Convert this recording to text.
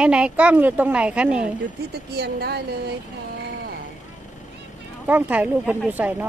ไหนๆ กล้องอยู่ตรงไหนคะนี่ จุดที่ตะเกียงได้เลยค่ะ กล้องถ่ายรูปเพิ่นอยู่ไสเนาะ